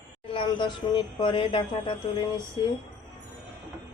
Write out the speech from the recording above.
দিলাম 10 মিনিট পরে ঢাকনাটা তুলে নিচ্ছি।